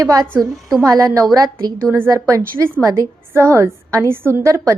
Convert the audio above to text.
वाचून तुम्हाला नवरात्री 2025मध्ये सहज आणि सुंदर.